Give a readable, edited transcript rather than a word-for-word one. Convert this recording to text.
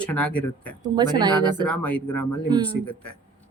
ಚೆನ್ನಾಗಿರುತ್ತೆ. ಬರೀ ತುಂಬಾ ಚೆನ್ನಾಗಿದೆ ಸರ್. 4 ಗ್ರಾಮ್, 5 ಗ್ರಾಮ್ ಅಲ್ಲಿ ನಿಮ್ಗೆ ಸಿಗುತ್ತೆ.